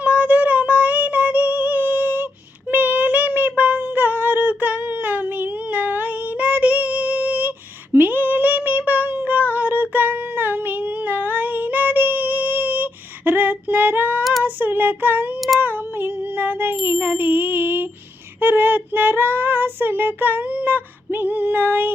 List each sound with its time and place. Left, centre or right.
0.0 s music: right
2.6 s child singing: right
3.6 s a sound: right
7.9 s female singing: right
14.4 s child singing: right
15.4 s child singing: centre
15.6 s a sound: right
16.8 s ding: right
18.3 s child singing: right